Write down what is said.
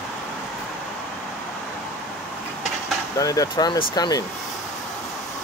Danny the tram is coming.